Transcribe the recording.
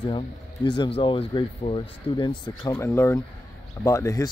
Museum is always great for students to come and learn about the history.